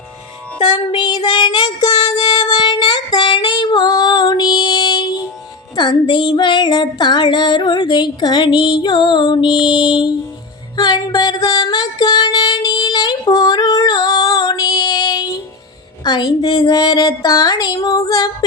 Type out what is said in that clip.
தம்பி தனக்காக வனத்தனை ஓனே, தந்தை வளத்தாளருள்கை கனியோனே, அன்பர் தமக்கான நிலை பொருளோனே, ஐந்து கரத்தானை முக.